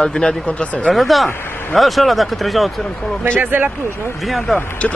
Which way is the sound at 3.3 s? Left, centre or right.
Right.